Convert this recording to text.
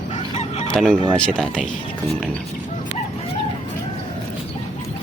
Tanong ko nga si tatay kung ano.